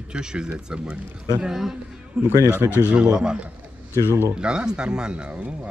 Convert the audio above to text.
Тещу взять с собой. Да? Ну, конечно, Дорога тяжело. Тяжеловато. Тяжело. Для нас нормально. Ну,